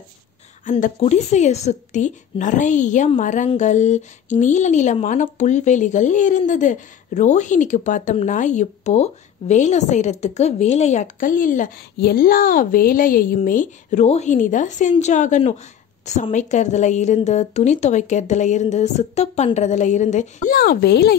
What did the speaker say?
அந்த குடிசையை சுற்றி நிறைய மரங்கள், நீல நீளமான புல்வெளிகள் இருந்தது. ரோஹிணிக்கு பார்த்தோம்னா இப்போ வேலை செய்யறதுக்கு வேலையாட்கள் இல்லை. எல்லா வேலையையுமே ரோஹிணி தான் செஞ்சாகணும். சமைக்கிறதுல இருந்து, துணி துவைக்கிறதுல இருந்து, சுத்தம் பண்றதுல இருந்து எல்லா வேலை.